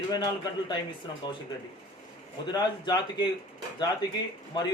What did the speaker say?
24 గంటలు టైం ఇస్తున్నాం కౌశిక్ రెడ్డి. ముదిరాజ్ జాతికి మరియు.